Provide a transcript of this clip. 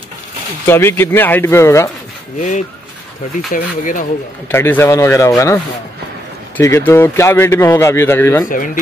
तो अभी कितने हाइट पे होगा? ये 37 वगैरह होगा। 37 वगैरह होगा ना? ठीक है, तो क्या वेट में होगा अभी तकरीबन?